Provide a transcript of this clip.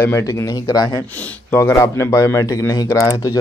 Biometric नहीं कराए हैं, तो अगर आपने बायोमेट्रिक नहीं कराया है तो।